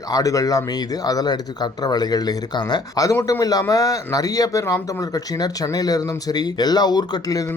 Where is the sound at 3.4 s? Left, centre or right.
Left.